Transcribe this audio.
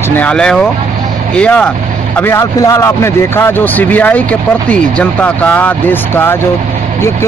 न्यायालय हो, या अभी हाल फिलहाल आपने देखा जो सीबीआई के प्रति जनता का, देश का जो एक।